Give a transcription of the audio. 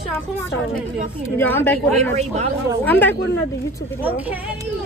So, y'all, I'm back with another YouTube video. Okay.